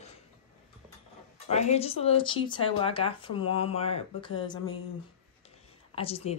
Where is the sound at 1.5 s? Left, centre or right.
Centre.